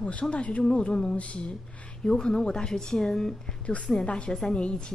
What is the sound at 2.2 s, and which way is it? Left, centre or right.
A woman's voice, left.